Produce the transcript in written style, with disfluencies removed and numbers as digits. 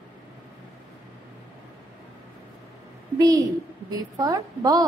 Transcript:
B, B for ball.